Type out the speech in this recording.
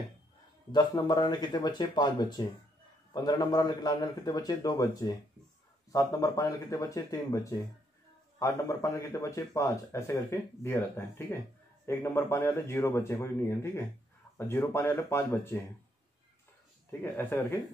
10 number आने कितने बच्चे? 5 बच्चे। 15 नंबर आने वाले कितने बच्चे? 2 बच्चे। 7 नंबर पाने वाले कितने बच्चे? 3 बच्चे। 8 नंबर पाने वाले कितने बच्चे? 5। ऐसे करके दिया रहता है, ठीक है। 1 नंबर पाने वाले 0 बच्चे, कोई नहीं है, ठीक है। और 0 पाने वाले 5 बच्चे हैं, ठीक है, ऐसे करके।